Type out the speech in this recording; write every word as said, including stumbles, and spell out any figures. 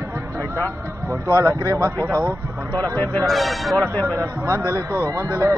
Ahí está. Con todas las cremas, por favor. Con todas las témperas, todas las témperas. Mándele todo, mándele todo.